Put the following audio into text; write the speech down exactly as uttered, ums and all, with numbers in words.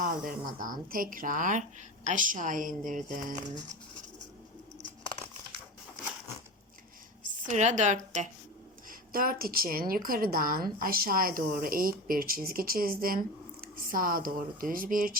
Kaldırmadan tekrar aşağıya indirdim. Sıra dörtte. dört için yukarıdan aşağıya doğru eğik bir çizgi çizdim. Sağa doğru düz bir